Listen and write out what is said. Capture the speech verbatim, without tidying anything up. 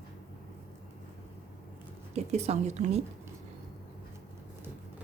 เกล็ดที่สองอยู่ตรงนี้